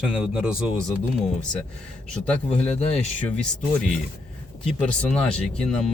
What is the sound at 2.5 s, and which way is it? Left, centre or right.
Speech, left.